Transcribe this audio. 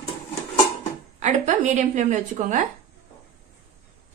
அடுப்பை மீடியம் ஃப்ளேமில் வச்சுக்கோங்க.